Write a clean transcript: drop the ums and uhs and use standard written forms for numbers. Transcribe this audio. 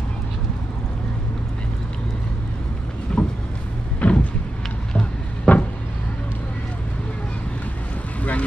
Berani.